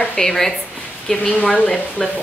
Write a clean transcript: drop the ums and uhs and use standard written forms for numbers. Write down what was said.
Favorites. Give me more lip.